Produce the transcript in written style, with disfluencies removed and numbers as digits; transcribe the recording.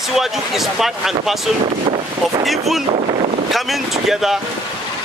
Asiwaju is part and parcel of even coming together.